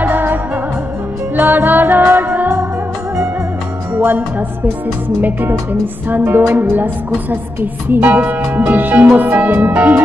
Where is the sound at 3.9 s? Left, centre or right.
Right.